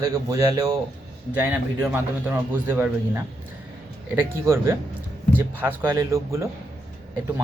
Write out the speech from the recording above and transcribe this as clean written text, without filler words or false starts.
বোঝালেও জানি না ভিডিওর মাধ্যমে তোমরা বুঝতে পারবে কি না। এটা কী করবে যে ফার্স্ট কয়েলের লুপগুলো একটু।